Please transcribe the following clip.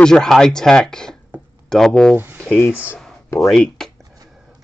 Your high-tech double case break.